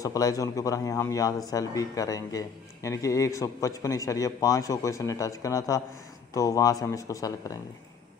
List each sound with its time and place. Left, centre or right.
0.0 s a man's voice: centre